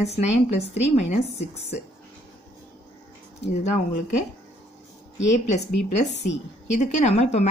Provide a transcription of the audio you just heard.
-9 plus 3 minus 6. இதுதான் உங்களுக்கு A plus B plus C. இதுக்கு நம்ம இப்போ.